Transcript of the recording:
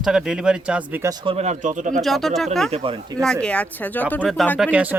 টাকা delivery charge বিকাশ করবেন, আর যত টাকা যত টাকা নিতে পারেন, ঠিক আছে? লাগে। আচ্ছা, যতটুকু কাপড়ের দামটা ক্যাশ।